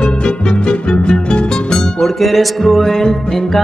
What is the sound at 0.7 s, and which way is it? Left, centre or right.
Music, left.